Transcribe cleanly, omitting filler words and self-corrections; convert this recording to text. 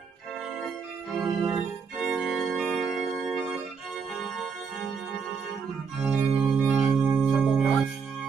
Trzeba brać.